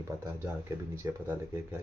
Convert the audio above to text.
पता, जाके भी नीचे पता लगे क्या।